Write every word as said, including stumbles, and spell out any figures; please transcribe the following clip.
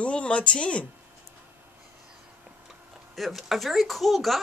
Abdul Mateen. A very cool guy.